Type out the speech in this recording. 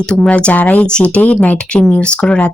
তোমরা যারাই যেটাই night cream use করো রাত।